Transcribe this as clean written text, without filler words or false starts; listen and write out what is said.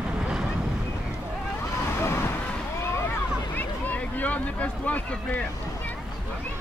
Hey Guillaume, dépêche-toi s'il te plaît.